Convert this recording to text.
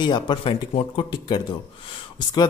यहाँ पर frantic mode को टिक कर दो। उसके बाद।